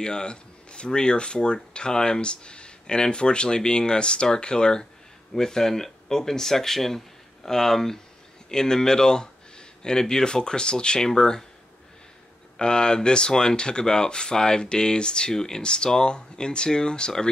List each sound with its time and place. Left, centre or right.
0.0 s speech: left
12.5 s speech: left